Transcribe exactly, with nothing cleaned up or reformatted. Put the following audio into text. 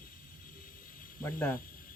বাগদা।